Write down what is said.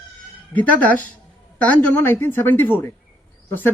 গীতা দাস, তান জন্ম 1974-এ। তো।